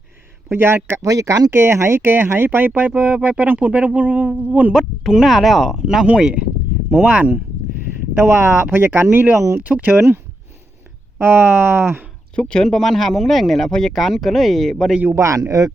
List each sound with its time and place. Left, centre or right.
0.5 s speech: right
1.0 s speech: right
4.7 s speech: centre; by 9.2 s right
9.6 s speech: right
11.2 s speech: right
12.4 s speech: centre
15.1 s a man's voice: right